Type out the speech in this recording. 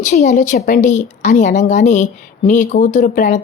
చేయాలో చెప్పండి అని అనగానే, నీ కూతురు.